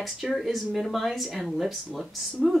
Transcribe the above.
Texture is minimized and lips look smooth.